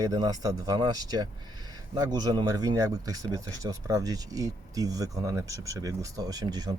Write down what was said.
11:12. Na górze numer WIN, jakby ktoś sobie coś chciał sprawdzić, i TIF wykonany przy przebiegu 180.